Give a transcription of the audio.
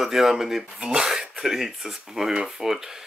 Sot jena me një vlog të ri, se s'po muj me fol.